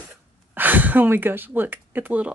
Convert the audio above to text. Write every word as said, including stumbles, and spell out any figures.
Oh my gosh, look, it's a little.